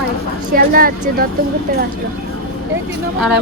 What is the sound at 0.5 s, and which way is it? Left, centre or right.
Speech, right.